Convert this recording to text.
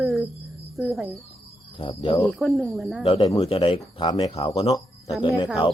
ซื้อให้ ครับเดี๋ยว อีกคนหนึ่งนะนะ เดี๋ยวได้มือจะได้ถามแม่ขาวก็เนาะถ้าเกิดแม่ขาว